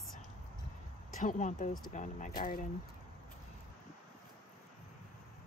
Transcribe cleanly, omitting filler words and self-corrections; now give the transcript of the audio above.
Don't want those to go into my garden.